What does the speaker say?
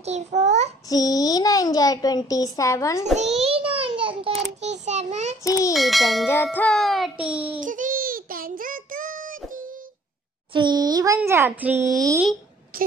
24. 3 9 ja 27. 3 9 ja 27. 3 10 ja 30. 3 10 ja 30. 3 1 ja 3.